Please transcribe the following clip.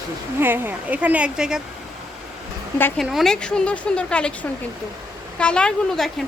হ্যাঁ হ্যাঁ, এখানে এক জায়গা দেখেন অনেক সুন্দর সুন্দর কালেকশন, কিন্তু কালারগুলো দেখেন।